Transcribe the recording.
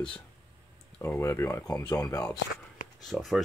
Or whatever you want to call them, zone valves. So first